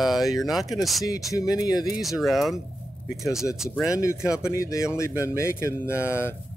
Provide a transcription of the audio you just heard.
You're not going to see too many of these around because it's a brand new company. They only been making